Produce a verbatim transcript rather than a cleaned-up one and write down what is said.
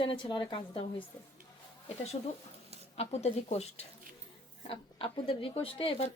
ছেলের কাজ দেওয়া হয়েছে। এটা শুধু আপুদের রিকোয়েস্ট, আপুদের রিকোয়েস্টে এবার।